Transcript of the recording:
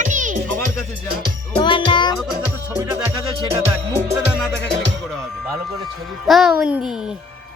সবার কাছে যা। তোমার নাম? ভালো করে যাতে ছবিটা দেখা যায় সেটা দেখ, মুখটা না দেখা গেলে কি করে হবে? ভালো করে ছবি। ও বন্দি।